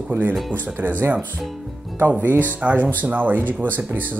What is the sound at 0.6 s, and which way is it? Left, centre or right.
Speech, right.